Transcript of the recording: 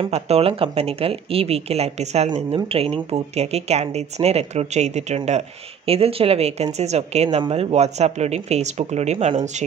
10ഓളം കമ്പനികൾ ഈ വീക്കിൽ ഐപിസാൽ നിന്നും ട്രെയിനിങ് പൂർത്തിയാക്കി കാൻഡിഡേറ്റ്സിനെ റിക്രൂട്ട് ചെയ്തിട്ടുണ്ട്. ഇതിൽ ചില വേക്കൻസീസ് ഒക്കെ നമ്മൾ വാട്സാപ്പിലൂടെയും ഫേസ്ബുക്കിലൂടെയും അനൗൺസ് ചെയ്യും.